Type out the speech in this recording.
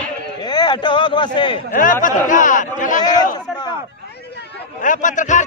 ए हटो हो से। ए पत्रकार चला करो। ए पत्रकार।